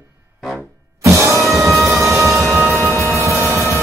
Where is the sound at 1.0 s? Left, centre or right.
Right.